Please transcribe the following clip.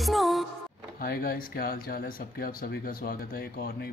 Hi guys, क्या हाल चाल है सबके। आप सभी का स्वागत है एक और नई।